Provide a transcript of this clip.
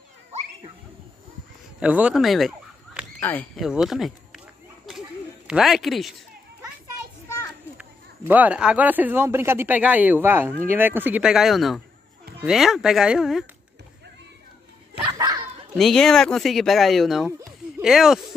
Eu vou também, velho. Ai, eu vou também. Vai, Cristo. Bora. Agora vocês vão brincar de pegar eu, vá. Ninguém vai conseguir pegar eu, não. Venha, pegar eu, venha. Ninguém vai conseguir pegar eu, não. Eu sou.